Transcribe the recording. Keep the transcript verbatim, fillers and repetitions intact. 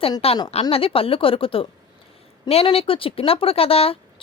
తింటాను అన్నది పళ్ళు కొరుకుతూ. నేను నీకు చిక్కినప్పుడు కదా.